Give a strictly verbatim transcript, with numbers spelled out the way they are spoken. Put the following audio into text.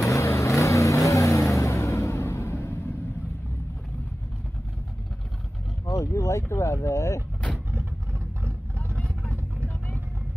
Oh, you like the weather, eh?